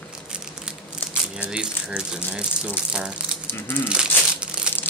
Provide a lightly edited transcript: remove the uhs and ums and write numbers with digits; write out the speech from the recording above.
Yeah, these cards are nice so far. Mm-hmm.